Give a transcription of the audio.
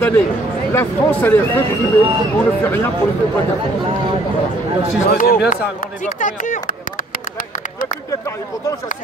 Années. La France, elle est réprimée, on ne fait rien pour les défendre. Donc si je résume bien, c'est un grand débat. Dictature. Depuis le départ, et pourtant j'assiste.